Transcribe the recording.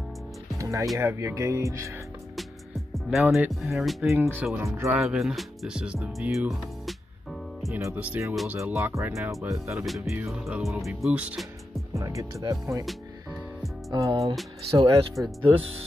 And now you have your gauge mounted and everything. So when I'm driving, this is the view. You know, the steering wheel's at lock right now, but that'll be the view. The other one will be boost when I get to that point. So as for this